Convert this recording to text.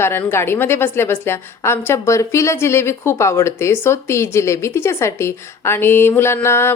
कारण गाडीमध्ये बसल्या बसल्या आमच्या बर्फीला जिलेबी खूप आवडते, सो ती जिलेबी तिच्यासाठी आणि मुलांना.